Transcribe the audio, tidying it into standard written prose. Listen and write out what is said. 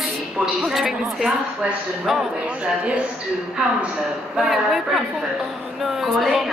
Our train is here. South Western Railway service to Hounslow. Wait, where platform? Oh no, it's not.